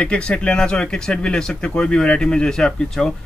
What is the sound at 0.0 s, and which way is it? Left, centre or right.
Speech, centre.